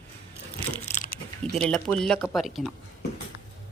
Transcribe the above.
ഇതിലുള്ള പുല്ലൊക്കെ പറിക്കണം.